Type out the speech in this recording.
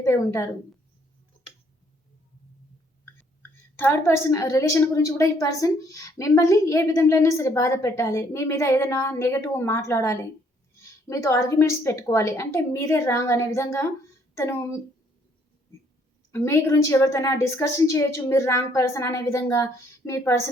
ఉంటారు. Third person relation గురించి కూడా ఈ పర్సన్ మిమ్మల్ని ఏ విధంలో అయినా సరే బాధ పెట్టాలి, మీ మీద ఏదైనా నెగటివ్ మాట్లాడాలి, మీతో ఆర్గ్యుమెంట్స్ పెట్టుకోవాలి, అంటే మీదే రాంగ్ అనే విధంగా తను మీ గురించి ఎవరితోనైనా డిస్కషన్ చేయొచ్చు. మీరు రాంగ్ పర్సన్ అనే విధంగా మీ పర్సన్.